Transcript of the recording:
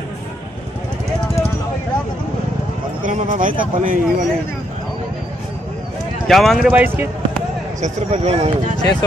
कबूतर में भाई साहब बने ये वाले। क्या मांग रहे भाई इसके? 600 रुपये जोड़ मांग रहे। 600।